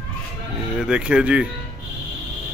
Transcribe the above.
ये देखिए जी।